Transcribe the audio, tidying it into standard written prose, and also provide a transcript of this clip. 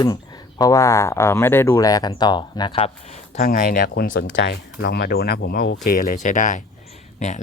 เพราะว่าไม่ได้ดูแลกันต่อนะครับ ถ้าไงเนี่ยคุณสนใจลองมาดูนะผมว่าโอเคเลยใช้ได้ เนี่ย